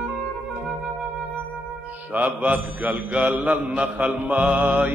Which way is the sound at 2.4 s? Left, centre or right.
Right.